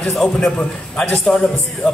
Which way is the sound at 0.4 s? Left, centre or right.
Centre.